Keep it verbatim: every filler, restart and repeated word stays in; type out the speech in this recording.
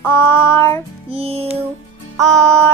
R U R.